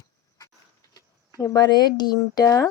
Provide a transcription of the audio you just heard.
এবারে ডিমটা।